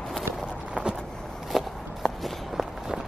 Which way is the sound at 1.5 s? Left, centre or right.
Centre.